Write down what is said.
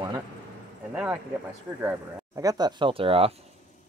On it. And now I can get my screwdriver out. I got that filter off.